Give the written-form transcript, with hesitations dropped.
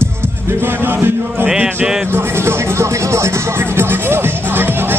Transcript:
Damn, dude.